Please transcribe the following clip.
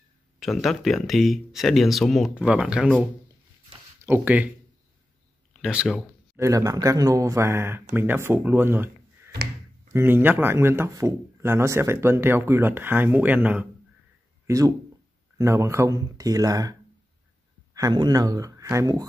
Chuẩn tắc tuyển thì sẽ điền số 1 vào bảng Carnot. Ok, let's go. Đây là bảng Carnot và mình đã phụ luôn rồi. Mình nhắc lại nguyên tắc phụ là nó sẽ phải tuân theo quy luật 2 mũ n. Ví dụ n bằng 0 thì là 2 mũ n, 2 mũ.